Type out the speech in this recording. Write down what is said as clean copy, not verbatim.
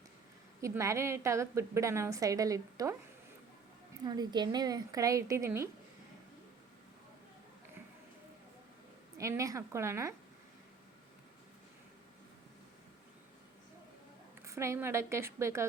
ಇದು ಮ್ಯಾರಿನೇಟ್ ಆಗೋಕ್ಕೆ ಬಿಟ್ಬಿಡೋಣ ನಾವು ಸೈಡಲ್ಲಿಟ್ಟು. ನೋಡಿ, ಈಗ ಎಣ್ಣೆ ಕಡಾಯಿ ಇಟ್ಟಿದ್ದೀನಿ, ಎಣ್ಣೆ ಹಾಕ್ಕೊಳ್ಳೋಣ. ಫ್ರೈ ಮಾಡೋಕ್ಕೆ ಎಷ್ಟು ಬೇಕಾಗುತ್ತೆ.